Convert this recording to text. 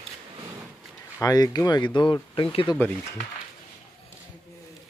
हाँ, एक गेहूं की दो टंकी तो भरी थी।